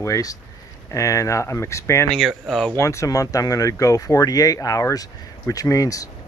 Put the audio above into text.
Waste, and I'm expanding it once a month. I'm going to go 48 hours, which means